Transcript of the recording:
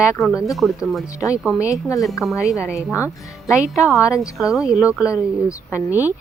Background வந்து கொடுத்து முடிச்சிட்டோம். இப்போ மேகங்கள் இருக்க மாதிரி வரையலாம். லைட்டாக ஆரஞ்சு கலரும் எல்லோ கலரும் யூஸ் பண்ணி.